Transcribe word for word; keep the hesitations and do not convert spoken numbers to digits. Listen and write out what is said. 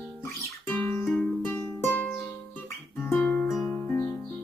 (no speech)